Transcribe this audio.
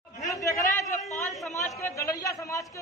देख रहे हैं जो पाल समाज के, गडरिया समाज के।